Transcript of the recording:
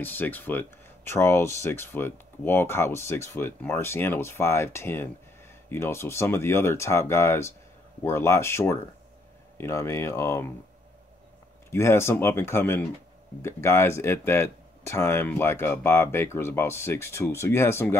6 foot, Charles 6 foot, Walcott was 6 foot, Marciano was 5'10". You know, so some of the other top guys were a lot shorter. You know what I mean? You had some up and coming guys at that time, like Bob Baker was about 6'2". So you had some